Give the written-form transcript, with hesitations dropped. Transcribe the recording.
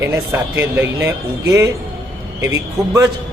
એને સાથે લઈને ઉગે એવી ખૂબ જ.